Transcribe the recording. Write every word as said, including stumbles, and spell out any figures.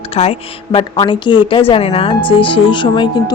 খায়, বাট অনেকে এটা জানে না যে সেই সময় কিন্তু।